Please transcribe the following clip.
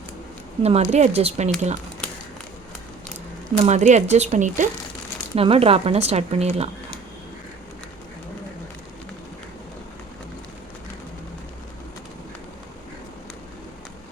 இந்த மாதிரி அட்ஜஸ்ட் பண்ணிக்கலாம். இந்த மாதிரி அட்ஜஸ்ட் பண்ணிவிட்டு நம்ம ட்ரா பண்ண ஸ்டார்ட் பண்ணிடலாம்.